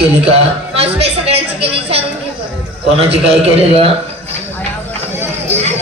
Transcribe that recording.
केली का? मावशीबाई सगळ्यांची केली, विचारून घे बरं. कोणाची काय केली का?